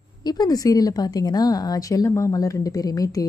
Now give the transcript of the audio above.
இப்போ இந்த சீரியலில் பார்த்தீங்கன்னா செல்லம்மா மலர் ரெண்டு பேரையுமே